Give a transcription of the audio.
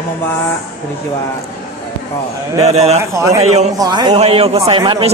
こんばんはこんにちは ก็ เดี๋ยวเดี๋ยว ขอให้ โอไฮโอ ขอให้ โอไฮโอโกไซมัสไม่